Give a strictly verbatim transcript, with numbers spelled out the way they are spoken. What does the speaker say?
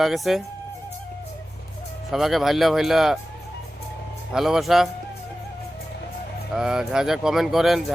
গেছে। সবাইকে ভাইলা ভাইলা ভালোবাসা। যা যা কমেন্ট করেন।